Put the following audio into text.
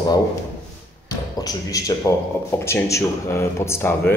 Oczywiście po obcięciu podstawy.